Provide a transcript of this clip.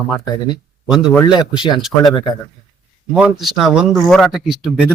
ಮಾಡ್ತಾ ಇದ್ದೀನಿ. ಒಂದು ಒಳ್ಳೆಯ ಖುಷಿ ಹಂಚ್ಕೊಳ್ಳೇಬೇಕಾಗತ್ತೆ. ಮೋಹನ್ ಕೃಷ್ಣ ಒಂದು ಹೋರಾಟಕ್ಕೆ ಇಷ್ಟು ಬೆದರು.